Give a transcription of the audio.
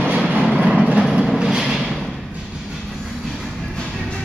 (no speech)